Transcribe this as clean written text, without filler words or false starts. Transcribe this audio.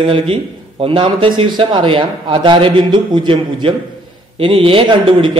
നൽകി. ഒന്നാമത്തെ ശീർഷം അറിയാം, ആധാരബിന്ദു 0 0. ഇനി എ കണ്ടുപിടിക്കാൻ.